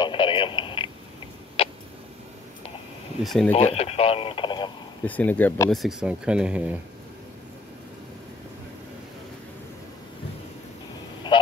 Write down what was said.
On Cunningham. They seen they got ballistics on Cunningham. They seen they got ballistics on Cunningham.